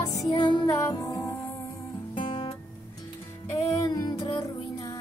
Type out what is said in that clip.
Así andamos entre ruinas.